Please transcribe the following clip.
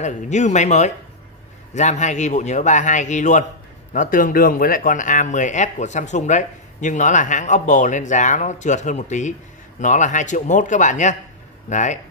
Là như máy mới. RAM 2GB, bộ nhớ 32GB luôn. Nó tương đương với lại con A10s của Samsung đấy, nhưng nó là hãng Oppo nên giá nó trượt hơn một tí. Nó là 2,1 triệu các bạn nhé. Đấy.